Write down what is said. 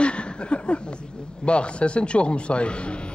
Bak sesin çok müsait.